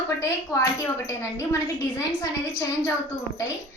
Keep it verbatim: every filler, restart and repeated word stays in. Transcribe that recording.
ఒకటే, క్వాలిటీ ఒకటేనండి. మనకి డిజైన్స్ అనేది చేంజ్ అవుతూ ఉంటాయి.